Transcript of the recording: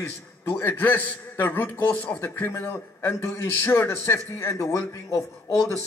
To address the root cause of the criminal and to ensure the safety and the well-being of all the